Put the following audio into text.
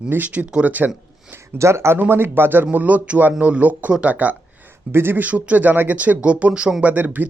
নিশ্চিত করেছেন, যার আনুমানিক বাজার মূল্য ৫৪ লক্ষ টাকা। বিজিবি সূত্রে জানা গেছে, গোপন সংবাদের ভিত্তিতে।